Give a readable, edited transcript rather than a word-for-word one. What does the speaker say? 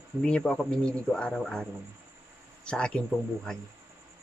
Hindi niyo po ako binibigo araw-araw sa akin pong buhay.